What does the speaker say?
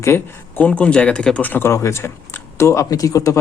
কোন কোন জায়গা থেকে প্রশ্ন করা হয়েছে। তো আপনি কি করতে পারেন?